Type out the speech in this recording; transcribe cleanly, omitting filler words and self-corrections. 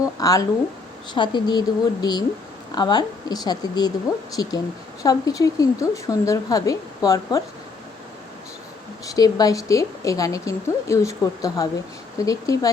আলু, সাথে দিয়ে দেবো ডিম, আবার এর সাথে দিয়ে দেবো চিকেন। সব কিছুই কিন্তু সুন্দরভাবে পরপর step by step এখানে কিন্তু ইউজ করতে হবে। তো দেখতেই।